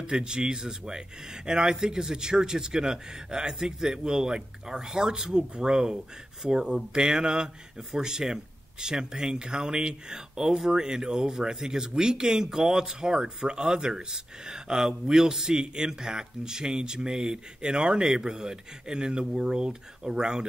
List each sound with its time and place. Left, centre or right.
0.1 s speech: right
17.6 s speech: right